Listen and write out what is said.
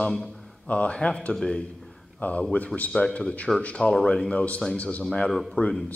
Some have to be with respect to the church tolerating those things as a matter of prudence.